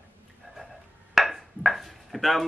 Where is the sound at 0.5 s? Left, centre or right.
Right.